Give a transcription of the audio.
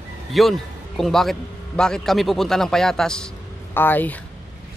Yun, kung bakit kami pupunta ng Payatas ay.